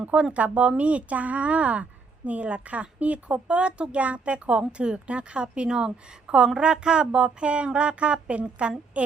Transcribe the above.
คนกะบ่มีจ้า นี่ล่ะค่ะ มีครบเบิดทุกอย่างแต่ของถูกนะคะพี่น้อง ของราคาบ่แพง ราคาเป็นกันเอ